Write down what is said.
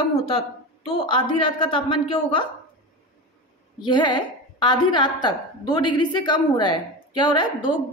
होता तो आधी रात का तापमान क्या होगा? यह आधी रात तक 2 डिग्री से कम हो रहा है। क्या हो रहा है? 2